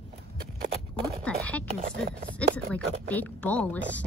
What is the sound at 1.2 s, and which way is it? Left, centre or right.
Speech, centre.